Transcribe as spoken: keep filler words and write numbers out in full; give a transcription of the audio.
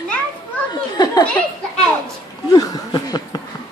Now it's walking this edge.